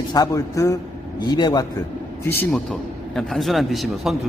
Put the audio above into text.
24V 200W DC 모터, 그냥 단순한 DC 모터, 선 두.